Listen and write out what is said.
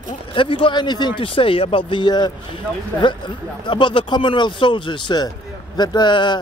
Have you got anything to say about the Commonwealth soldiers, sir, that